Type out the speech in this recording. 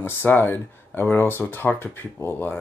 The side, I would also talk to people a lot.